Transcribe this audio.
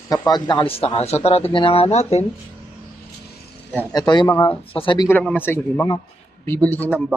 Kapag nakalista ka. So tara, tignan na nga natin. Ayan. Ito yung mga, sasabihin ko lang naman sa inyo, yung mga bibilihin ng